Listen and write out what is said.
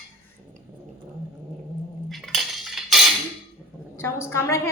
চামচ কামড়া।